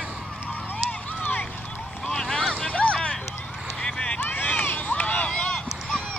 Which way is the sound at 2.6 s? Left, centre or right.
Left.